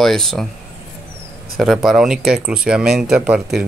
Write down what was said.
Eso se repara única y exclusivamente a partir